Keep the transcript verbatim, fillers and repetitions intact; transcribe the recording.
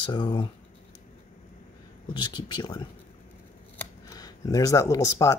So we'll just keep peeling. And there's that little spot.